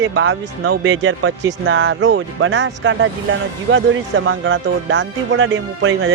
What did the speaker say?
22/9/2025ના રોજ બનાસકાંઠા જિલ્લાનો જીવાદોરી સમાન ગણાતો દાંતીવાડા ડેમ ઉપર એક નજર.